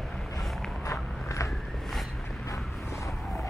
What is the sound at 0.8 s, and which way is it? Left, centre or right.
Biting, left.